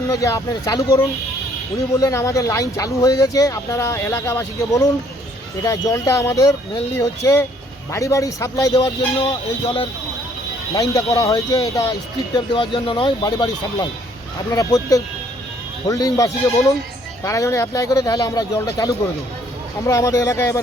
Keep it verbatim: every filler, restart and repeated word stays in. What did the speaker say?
যে আপনারা চালু করুন। উনি বললেন, আমাদের লাইন চালু হয়ে গেছে, আপনারা এলাকাবাসীকে বলুন। এটা জলটা আমাদের মেনলি হচ্ছে বাড়ি বাড়ি সাপ্লাই দেওয়ার জন্য এই জলের লাইনটা করা হয়েছে। এটা স্ট্রিট ট্যাপ দেওয়ার জন্য নয়, বাড়ি বাড়ি সাপ্লাই। আপনারা প্রত্যেক হোল্ডিংবাসীকে বলুন, তারা যেন অ্যাপ্লাই করে, তাহলে আমরা জলটা চালু করে দেবো। আমরা আমাদের এলাকায় এবার।